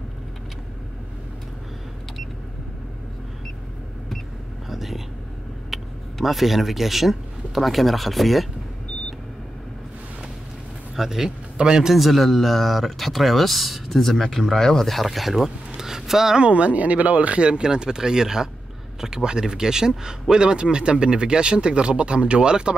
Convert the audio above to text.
هذه هي، ما فيها navigation. طبعا كاميرا خلفية، هذه هي. طبعا يوم تنزل تحط ريوس تنزل معك المراية، وهذه حركة حلوة. فعموما يعني بالأول والأخير يمكن انت بتغيرها، تركب واحدة navigation، وإذا ما انت مهتم بال navigation تقدر تربطها من جوالك. طبعا.